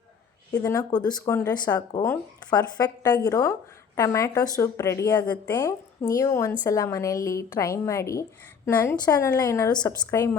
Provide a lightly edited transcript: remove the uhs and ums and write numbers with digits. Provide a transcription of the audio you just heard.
ಇದನ್ನು ಕುದಿಸ್ಕೊಂಡ್ರೆ ಸಾಕು, ಪರ್ಫೆಕ್ಟಾಗಿರೋ tomato soup ready ಆಗುತ್ತೆ. ನೀವು ಒಂದು ಸಲ ಮನೆಯಲ್ಲಿ ಟ್ರೈ ಮಾಡಿ. ನನ್ನ ಚಾನಲ್ನ ಏನಾದ್ರು ಸಬ್ಸ್ಕ್ರೈಬ್.